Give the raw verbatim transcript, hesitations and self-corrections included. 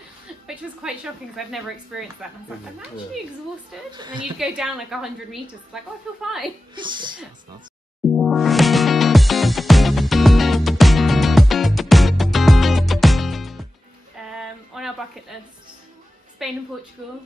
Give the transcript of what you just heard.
Which was quite shocking because I'd never experienced that. And I was like, I'm actually exhausted. And then you'd go down like a hundred meters. It's like, oh, I feel fine. That's nuts. Um, on our bucket list, Spain and Portugal.